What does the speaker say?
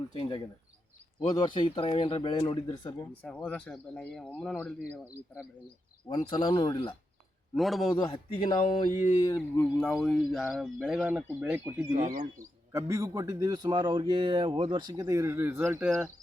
Change ಆಗಿದೆ. ಹೋದ ವರ್ಷ ಈ ಥರ ಏನಾರ ಬೆಳೆ ನೋಡಿದ್ರಿ ಸರ್ ನೀವು? ಈ ಸರ್, ಹೋದ ವರ್ಷ ನಾ ಏನು ಒಮ್ಮೆ ನೋಡಿಲ್ಲ ಈ ಥರ ಬೆಳೆ. ಒಂದು ಸಲನೂ ನೋಡಿಲ್ಲ. ನೋಡ್ಬೋದು, ಹತ್ತಿಗೆ ನಾವು ಈ ಬೆಳೆಗಳನ್ನು ಬೆಳೆ ಕೊಟ್ಟಿದ್ದೀವಿ, ಕಬ್ಬಿಗೂ ಕೊಟ್ಟಿದ್ದೀವಿ. ಸುಮಾರು ಅವ್ರಿಗೆ ಹೋದ ವರ್ಷಕ್ಕಿಂತ ಈ ರಿಸಲ್ಟ್.